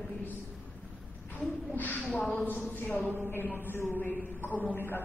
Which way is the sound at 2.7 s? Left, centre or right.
Left.